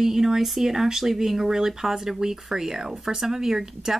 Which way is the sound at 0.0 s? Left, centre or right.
Centre.